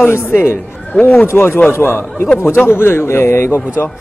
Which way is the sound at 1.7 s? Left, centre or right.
Left.